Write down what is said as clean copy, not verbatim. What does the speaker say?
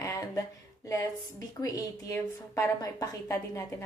And let's be creative para maipakita din natin.